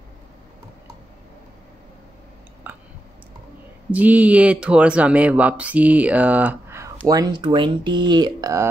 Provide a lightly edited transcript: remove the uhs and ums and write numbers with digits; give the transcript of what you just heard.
जी ये थोड़ा सा हमें वापसी 120।